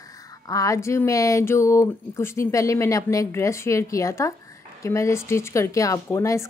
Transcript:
आज मैं जो कुछ दिन पहले मैंने अपना एक ड्रेस शेयर किया था कि मैं स्टिच करके आपको ना इस।